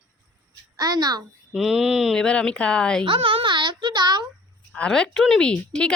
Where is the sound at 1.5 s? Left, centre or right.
Centre.